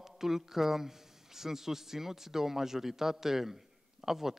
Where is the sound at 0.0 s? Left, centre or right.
Centre.